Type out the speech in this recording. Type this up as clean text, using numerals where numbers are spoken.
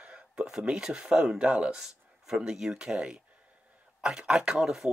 But for me to phone Dallas from the UK, I can't afford.